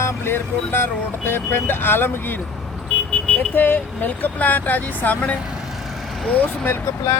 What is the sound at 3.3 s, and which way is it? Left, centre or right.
Speech, left.